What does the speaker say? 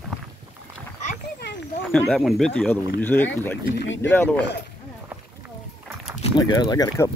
I think I'm going. That one bit the other one. You see it? He's like, get out of the way. Look, guys, I got a cup.